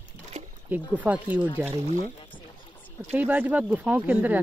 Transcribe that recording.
एक गुफा की ओर जा रही है। और कई बार जब आप गुफाओं के अंदर।